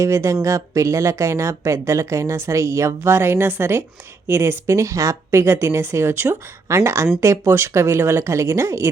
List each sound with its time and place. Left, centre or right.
0.0 s speech: right